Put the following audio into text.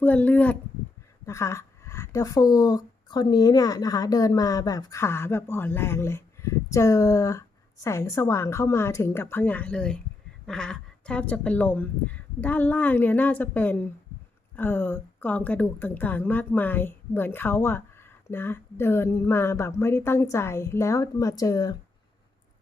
ปื้อนเลือด นะคะ The Fool คนนี้เนี่ยนะคะเดินมาแบบขาแบบอ่อนแรงเลย เจอแสงสว่างเข้ามาถึงกับผงะเลยนะคะแทบจะเป็นลม ด้านล่างเนี่ยน่าจะเป็น กองกระดูกต่างๆมากมาย เหมือนเขาอะนะเดินมาแบบไม่ได้ตั้งใจแล้วมาเจอ